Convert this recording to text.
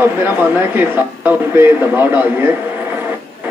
मेरा मानना है कि उन पे दबाव डाल दिया है।